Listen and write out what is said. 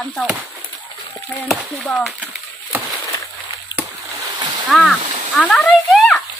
Mantap. Saya nak cuba. Ah, lari dia.